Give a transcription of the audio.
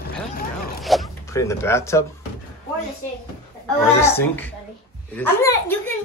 Put it in the bathtub? Or the sink. Or the sink. It is. You can.